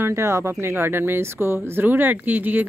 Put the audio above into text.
है, आप अपने गार्डन में इसको ज़रूर ऐड कीजिए।